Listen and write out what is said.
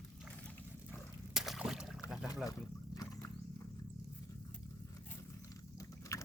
Dah, dah, dah.